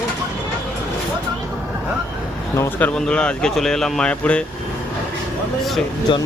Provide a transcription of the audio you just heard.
নমস্কার বন্ধুরা, আজকে চলে এলাম মায়াপুরে শ্রী জন্ম।